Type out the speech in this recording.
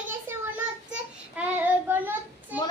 গেছে মনে হচ্ছে, মনে হচ্ছে।